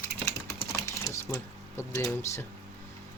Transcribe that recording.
Зараз ми подивимося.